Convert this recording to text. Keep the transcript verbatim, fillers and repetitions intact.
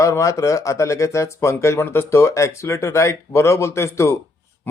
मात्र आता लगेचच पंकज म्हणत असतो, ॲब्सोल्युटली राईट, बरोबर बोलतोयस तू.